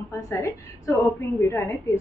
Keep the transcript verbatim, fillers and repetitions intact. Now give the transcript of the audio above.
Compulsory. So opening video అనేది.